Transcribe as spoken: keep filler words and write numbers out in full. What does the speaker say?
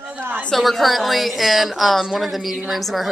So we're currently in um, one of the meeting rooms in our